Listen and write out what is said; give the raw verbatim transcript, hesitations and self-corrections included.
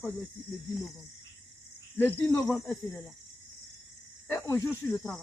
Côte d'Ivoire le dix novembre. Le dix novembre, elle serait là. Et on joue sur le travail.